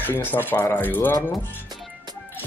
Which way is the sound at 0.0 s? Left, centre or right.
Left.